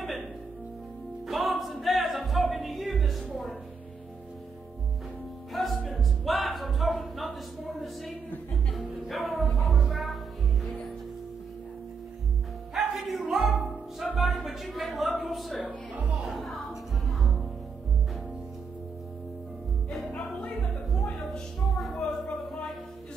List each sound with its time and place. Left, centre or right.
1.2 s music: centre
5.5 s music: centre
12.7 s music: centre
19.9 s music: centre
21.7 s a sound: centre